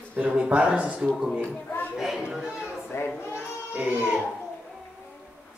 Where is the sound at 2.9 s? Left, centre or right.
Left.